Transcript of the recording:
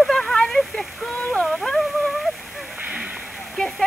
Bajar ese culo, vamos. Que se